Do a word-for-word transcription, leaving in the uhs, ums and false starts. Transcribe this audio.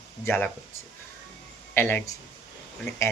জ্বালা করছে, অ্যালার্জি মানে।